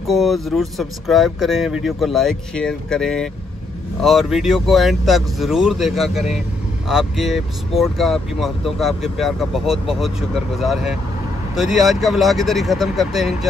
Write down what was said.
को ज़रूर सब्सक्राइब करें, वीडियो को लाइक शेयर करें और वीडियो को एंड तक ज़रूर देखा करें। आपके सपोर्ट का, आपकी मोहब्बतों का, आपके प्यार का बहुत बहुत शुक्रगुजार है। तो जी आज का व्लॉग इधर ही ख़त्म करते हैं।